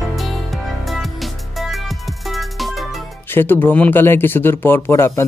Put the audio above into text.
সেতু ভ্রমণকালে কিছুদূর পর পর আপনাদের।